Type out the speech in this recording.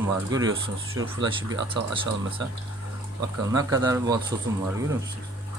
Var, görüyorsunuz. Şu flash'ı bir açalım mesela. Bakın ne kadar Voltsuzum var, görüyor musunuz?